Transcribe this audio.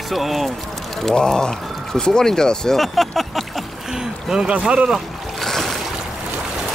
와, 저 쏘가리인 줄 알았어요. 너는 가 살아라.